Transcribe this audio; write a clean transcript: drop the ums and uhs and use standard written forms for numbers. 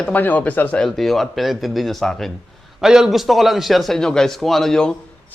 Naman yung officer sa LTO at pinaintindi niya sa akin. Ngayon, gusto ko lang i-share sa inyo guys kung ano yung